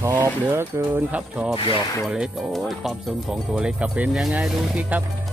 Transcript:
ชอบเหลือเกินครับชอบหยอกตัวเล็กโอ้ยความสนของตัวเล็กก็เป็นยังไงดูสิครับ